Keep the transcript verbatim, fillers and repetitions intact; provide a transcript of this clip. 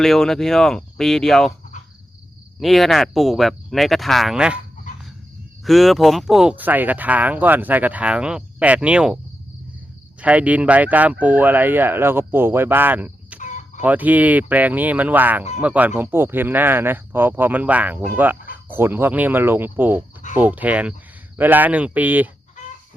เร็วนะพี่น้อง ปีเดียว นี่ขนาดปลูกแบบในกระถางนะ คือผมปลูกใส่กระถางก่อนใส่กระถางแปดนิ้ว ใช้ดินใบก้ามปูอะไรอ่ะเราก็ปลูกไว้บ้าน พอที่แปลงนี้มันว่าง เมื่อก่อนผมปลูกเพมหน้านะพอพอมันว่าง ผมก็ขนพวกนี้มาลงปลูกปลูกแทน เวลาหนึ่งปี